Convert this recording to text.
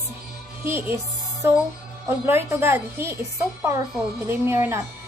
He is so, all glory to God, He is so powerful, believe me or not.